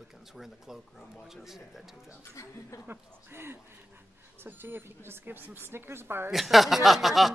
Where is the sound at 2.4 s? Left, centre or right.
Left.